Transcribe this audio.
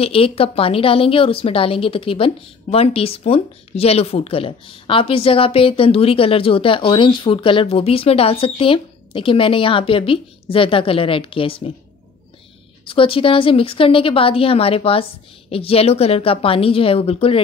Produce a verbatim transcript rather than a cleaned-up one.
एक कप पानी डालेंगे और उसमें डालेंगे तकरीबन one teaspoon yellow food colour। आप इस जगह पे तंदूरी कलर जो होता है, orange food colour, वो भी इसमें डाल सकते हैं, लेकिन मैंने यहाँ पे अभी जर्दा कलर ऐड किया इसमें। इसको अच्छी तरह से मिक्स करने के बाद ये हमारे पास एक येलो कलर का पानी जो है वो बिल्कुल।